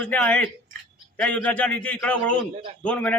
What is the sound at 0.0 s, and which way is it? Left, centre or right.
A man's voice, centre.